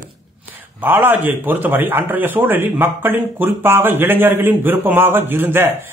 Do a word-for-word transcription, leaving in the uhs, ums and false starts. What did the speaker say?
பாலாஜியை பொறுத்தவரை அன்றைய சூழலில் மக்களின், குறிப்பாக இளைஞர்களின் விருப்பமாக இருந்த